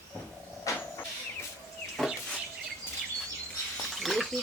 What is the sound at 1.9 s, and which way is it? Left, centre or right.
Chicken, centre.